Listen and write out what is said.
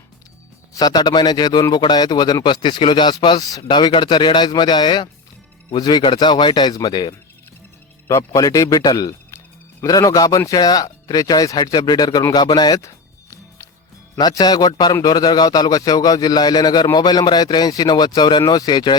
7-8 महिन्याचे हे दोन बोकडं आहेत. वजन 35 किलोच्या आसपास. डावीकडचा रेड आईजमध्ये आहे, उजवीकडचा व्हाईट आईजमध्ये. Top quality beetle. मित्रांनो, गाभण शेळ्या 43 हाईटच्या ब्रीडर करून गाभण आहेत. नाथछाया गोट फार्म, ढोरजळगाव, तालुका शेवगाव, जिल्हा अहिल्यानगर. मोबाईल नंबर आहे 83909446.